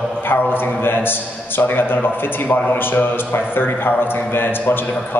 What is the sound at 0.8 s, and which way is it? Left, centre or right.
A man's voice, left.